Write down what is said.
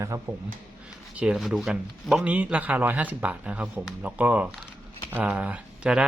นะครับผม โอเคเรามาดูกันบล็อกนี้ราคา 150 บาทนะครับผมแล้วก็ จะได้